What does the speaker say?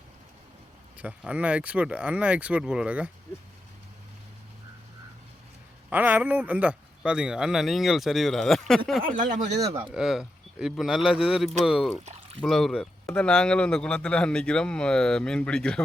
அண்ணா expert, அண்ணா expert போலடக்கா. ஆனால் 600 இந்தா பார்த்தீங்க அண்ணா, நீங்கள் சரி வராதா? இப்போ நல்லா செய்தார், இப்போ புலவுறார். அதான் நாங்களும் இந்த குளத்தில் நிற்கிறோம் மீன் பிடிக்கிற.